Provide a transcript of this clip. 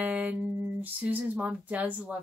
And Susan's mom does love